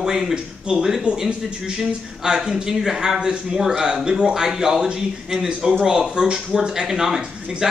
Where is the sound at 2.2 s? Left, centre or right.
Centre.